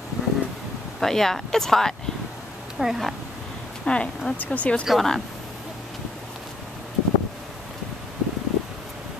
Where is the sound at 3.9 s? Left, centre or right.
Centre.